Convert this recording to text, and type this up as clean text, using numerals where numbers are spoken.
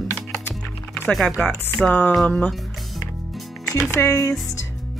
Looks like I've got some Too Faced.